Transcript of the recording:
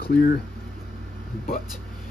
Clear, but